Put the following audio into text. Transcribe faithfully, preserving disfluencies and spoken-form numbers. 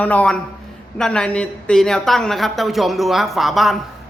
วนอน ด้านในนี่ตีแนวตั้งนะครับท่านผู้ชมดูฮะฝาบ้าน